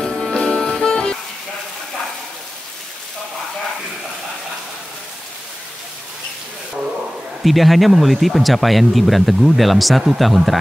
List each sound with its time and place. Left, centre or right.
0.0 s music: centre
7.4 s speech: centre